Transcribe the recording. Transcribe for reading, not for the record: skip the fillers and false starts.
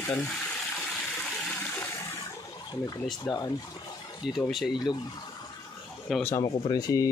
Sa may palaisdaan. Dito kami sa ilog. Kaya kasama ko pa rin si